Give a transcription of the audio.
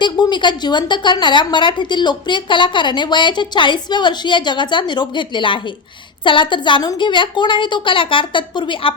भूमिका जिवंत करणाऱ्या मराठीतील लोकप्रिय कलाकाराने वयाच्या 40व्या वर्षी या जगाचा निरोप घेतलेला आहे. चला तर जाणून घेऊया कोण आहे तो कलाकार. तत्पूर्वी.